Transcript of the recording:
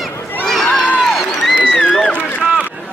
Et c'est dedans.